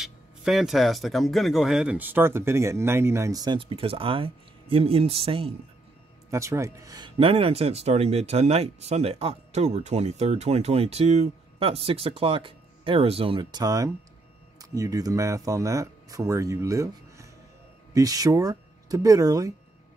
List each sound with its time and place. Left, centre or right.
0.0 s speech: centre; by 5.5 s right
6.3 s speech: centre